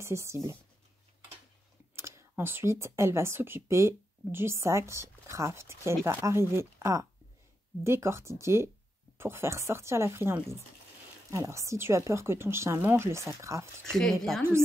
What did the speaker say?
Accessible. Ensuite, elle va s'occuper du sac kraft qu'elle va arriver à décortiquer pour faire sortir la friandise. Alors, si tu as peur que ton chien mange le sac kraft, tu ne le mets pas tout.